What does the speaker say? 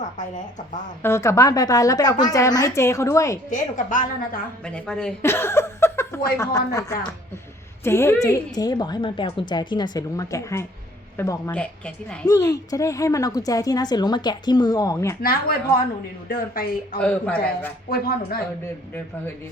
ไปแล้วกลับบ้าน เออกลับบ้านไปไปแล้วไปเอากุญแจมาให้เจเขาด้วย เจ๊หนูกลับบ้านแล้วนะจ๊ะ ไปไหนไปเลย อวยพรหน่อยจ้ะ เจ๊เจ๊เจ๊บอกให้มันไปเอากุญแจที่นาเสลุงมาแกะให้ ไปบอกมัน แกะที่ไหน นี่ไง จะได้ให้มันเอากุญแจที่นาเสลุงมาแกะที่มือออกเนี่ย นะอวยพรหนูเดี๋ยวหนูเดินไปเอา เออ กุญแจ ไปไปไป อวยพรหนูหน่อย เออเดินเดินไปเถอะ